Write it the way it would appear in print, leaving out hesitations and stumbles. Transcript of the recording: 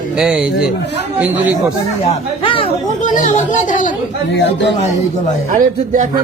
এই যে ইনজুরি করছে। আরে একটু দেখেন।